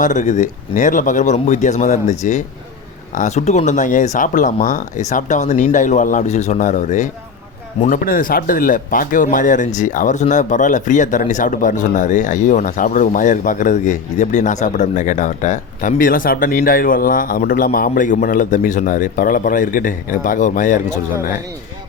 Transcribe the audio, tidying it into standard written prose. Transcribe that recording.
மாதிரி இருக்குது. நேரில் பார்க்குறப்ப ரொம்ப வித்தியாசமாக தான் இருந்துச்சு. சுட்டு கொண்டு வந்தாங்க. இது சாப்பிட்லாமா, இது சாப்பிட்டா வந்து நீண்ட ஆயுள் வாழலாம் அப்படின்னு சொல்லி சொன்னார் அவர். முன்ன பின்ன சாப்பிட்டதில்லை, பார்க்கவே ஒரு மாதிரியாக இருந்துச்சு. அவர் சொன்னார், பரவாயில்ல ஃப்ரீயாக தரேன், நீ சாப்பிட்டு பாருன்னு சொன்னார். ஐயோ, நான் சாப்பிட்றதுக்கு மாதிரியாக இருக்குது பார்க்குறதுக்கு, இது எப்படி நான் சாப்பிட அப்படின்னு நான் கேட்டேன் அவர்கிட்ட. தம்பி இதெல்லாம் சாப்பிட்டா நீண்ட ஆயுள் வாழலாம், அது மட்டும் இல்லாமல் ஆம்பளைக்கு ரொம்ப நல்லது தம்பின்னு சொன்னார். பரவாயில்ல பரவாயில்ல இருக்கட்டும், எனக்கு பார்க்க ஒரு மாதிரியாக இருக்குன்னு சொல்லி சொன்னேன்.